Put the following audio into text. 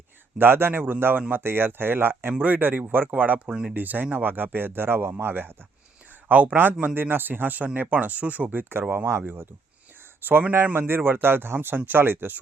દાદાને વૃંદાવનમાં તૈયાર થયેલા એમ્બ્રોઇડરી વર્કવાળા ફૂલની ડિઝાઇનના વાઘા ધરાવવામાં આવ્યા હતા. આ ઉપરાંત મંદિરના સિંહાસનને પણ સુશોભિત કરવામાં આવ્યું હતું. સ્વામિનારાયણ મંદિર વડતાલ ધામ સંચાલિત.